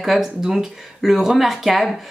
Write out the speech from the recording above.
Jacobs, donc le Remarquable.